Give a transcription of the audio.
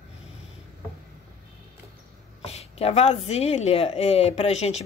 Que a vasilha, pra gente